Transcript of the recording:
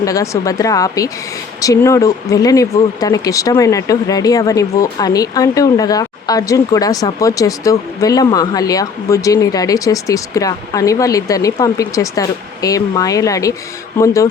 ఉండగా సుభద్ర ఆపి, చిన్నోడు వెళ్ళనివ్వు, తనకిష్టమైనట్టు రెడీ అవనివ్వు అని అంటూ ఉండగా అర్జున్ కూడా సపోర్ట్ చేస్తూ వెళ్ళమ్మా అహల్య, బుజ్జిని రెడీ చేసి తీసుకురా అని వాళ్ళిద్దరిని పంపించేస్తారు. ఏం మాయలాడి ముందు.